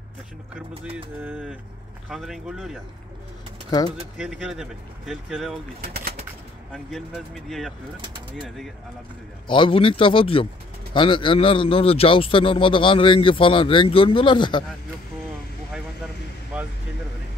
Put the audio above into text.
Ya şimdi kırmızı kan rengi oluyor ya. He. Kırmızı tehlikeli demek. Tehlikeli olduğu için hani gelmez mi diye yapıyoruz ama yine de alabilir yani. Abi bunu ilk defa duyuyorum. Hani yani orada Cavus'ta normalde kan rengi falan renk görmüyorlar da. Yani yok bu hayvanların bazı şeyleri var.